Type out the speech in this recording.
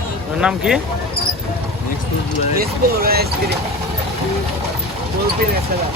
ওর নাম কি? Ice cream.